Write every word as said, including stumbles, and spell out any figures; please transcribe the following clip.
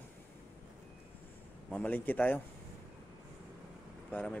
Mamalengke tayo para may